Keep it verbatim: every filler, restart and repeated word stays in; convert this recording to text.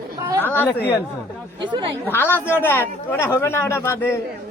কি আনছেন? কিছু নাই। ভালো আছে ওটা, ওটা হবে না, ওটা বাদে।